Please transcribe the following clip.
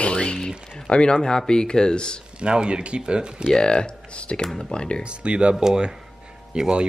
3. I mean, I'm happy because now we get to keep it. Yeah, stick him in the binder. Just leave that boy. Yeah, well, you.